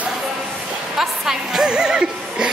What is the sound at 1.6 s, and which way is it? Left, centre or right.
Music, centre.